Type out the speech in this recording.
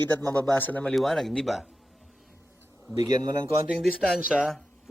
At mababasa na maliwanag, hindi ba? Bigyan mo ng konting distansya.